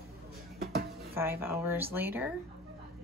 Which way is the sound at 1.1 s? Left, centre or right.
Centre.